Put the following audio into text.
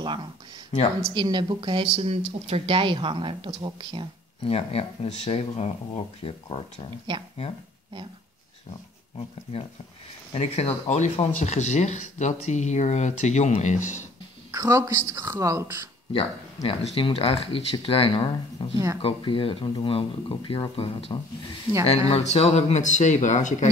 Lang. Ja. Want in de boeken heeft ze het op haar dij hangen, dat rokje. Ja, de zebra rokje korter. Ja. Ja? Ja. Zo, oké, ja. En ik vind dat olifant zijn gezicht, dat die hier te jong is. Krook is te groot. Ja, dus die moet eigenlijk ietsje kleiner. Dat kopiëren, dan doen we op het kopieerapparaat dan. Ja. Maar hetzelfde heb ik met zebra. Als je kijkt.